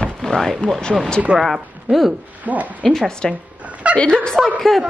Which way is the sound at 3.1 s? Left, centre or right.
Centre.